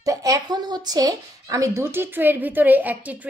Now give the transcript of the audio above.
তো এখন হচ্ছে আমি দুটি ট্রের ভিতরে একটি ট্রে।